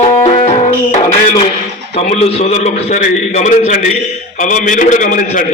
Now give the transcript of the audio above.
అన్నయ్యలు, తమ్ముళ్ళు, సోదరులు ఒకసారి గమనించండి. అవ్వ మీరు కూడా గమనించండి.